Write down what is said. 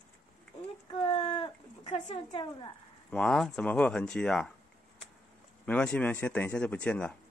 那个可是这样的。哇，怎么会有痕迹啊？没关系，没关系，等一下就不见了。